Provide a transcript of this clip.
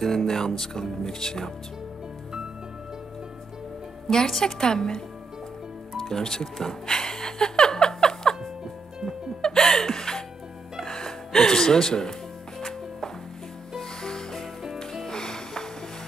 Seninle yalnız kalabilmek için yaptım. Gerçekten mi? Gerçekten. Otursana şöyle.